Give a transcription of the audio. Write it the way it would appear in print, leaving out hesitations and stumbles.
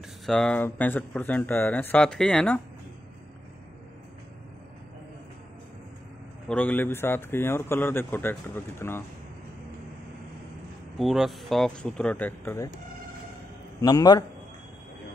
65% tyre हैं, साथ के ही है ना, और अगले भी साथ के ही हैं। और कलर देखो ट्रैक्टर पर कितना पूरा साफ सुथरा ट्रैक्टर है। नंबर।